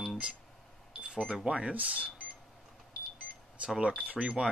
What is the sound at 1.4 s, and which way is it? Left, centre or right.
Speech, right.